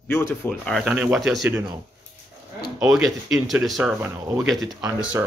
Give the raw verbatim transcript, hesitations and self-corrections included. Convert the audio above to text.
Beautiful. All right, and then what else you do now? How we get it into the server now? How we get it on the server?